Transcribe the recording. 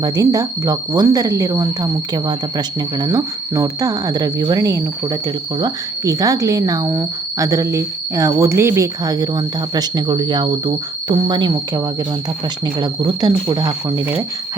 Block 1ರಲ್ಲಿರುವಂತಹ ಮುಖ್ಯವಾದ ಪ್ರಶ್ನೆಗಳನ್ನು ನೋಡ್ತಾ ಅದರ ವಿವರಣೆಯನ್ನು ಕೂಡ ತಿಳ್ಕೊಳ್ಳುವ. ಈಗಾಗಲೇ ನಾವು ಅದರಲ್ಲಿ ಓದಲೇಬೇಕಾಗಿರುವಂತಹ ಪ್ರಶ್ನೆಗಳು ಯಾವುದು, ತುಂಬಾ ಮುಖ್ಯವಾಗಿರುವಂತಹ ಪ್ರಶ್ನೆಗಳ ಗುರುತನ್ನು ಕೂಡ ಹಾಕ್ಕೊಂಡಿದ್ದೇವೆ.